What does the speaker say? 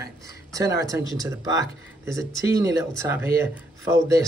Turn our attention to the back. There's a teeny little tab here. Fold this.